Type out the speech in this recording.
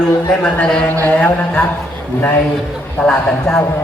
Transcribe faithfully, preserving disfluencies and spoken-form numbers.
ลุงได้มาแสดงแล้วนะครับ อยู่ในตลาดสันเจ้า